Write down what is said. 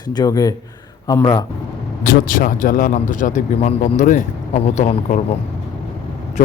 যোগে আমরা হযরত শাহজালাল আন্তর্জাতিক বিমানবন্দরে অবতরণ করব।